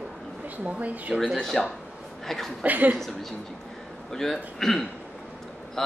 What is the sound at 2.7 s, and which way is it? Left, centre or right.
Speech, right.